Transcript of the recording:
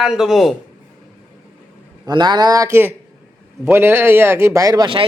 আনদমু না না কি বোনের ইয়া কি ভাইয়ের বাসায়।